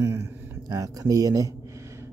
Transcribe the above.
គ្នានេះ។